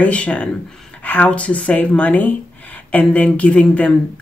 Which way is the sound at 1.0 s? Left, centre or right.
Left.